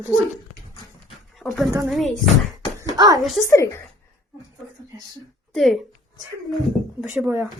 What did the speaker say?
To jest opętane miejsce. A, jeszcze strych. To kto pierwszy? Ty. Czemu? Bo się boję.